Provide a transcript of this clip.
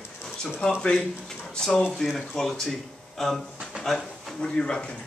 So part B, solve the inequality. What do you reckon?